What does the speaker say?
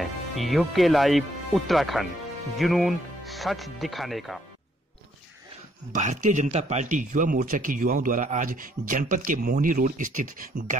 UK live Uttarakhand, जुनून सच दिखाने का। भारतीय जनता पार्टी युवा मोर्चा के युवाओं द्वारा आज जनपद के मोहनी रोड स्थित।